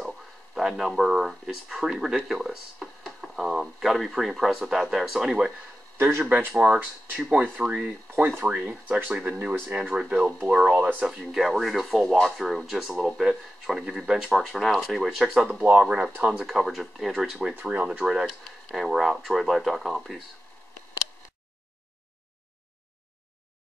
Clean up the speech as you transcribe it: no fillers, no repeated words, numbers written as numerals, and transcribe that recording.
So that number is pretty ridiculous. Got to be pretty impressed with that there. So anyway, there's your benchmarks, 2.3.3. It's actually the newest Android build, Blur, all that stuff you can get. We're going to do a full walkthrough in just a little bit. Just want to give you benchmarks for now. Anyway, check us out the blog. We're going to have tons of coverage of Android 2.3 on the Droid X, and we're out. DroidLife.com. Peace.